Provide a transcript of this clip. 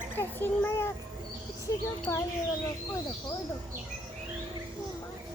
একটা শিং মাছ ছিল, পালিয়ে গেল। ওই দেখো, ওই দেখো।